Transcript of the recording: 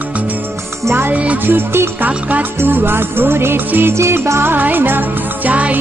লাল ছুটি কাকাতুয়া ধরেছে যে বায়না, চাই।